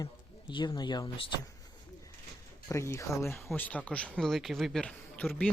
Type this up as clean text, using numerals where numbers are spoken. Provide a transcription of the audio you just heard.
Є в наявності. Приїхали. Ось також великий вибір турбін.